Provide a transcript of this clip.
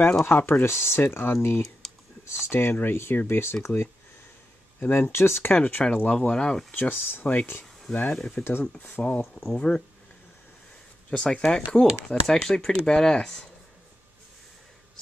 Battlehopper to sit on the stand right here, basically. And then just kind of try to level it out just like that, if it doesn't fall over. Just like that. Cool. That's actually pretty badass.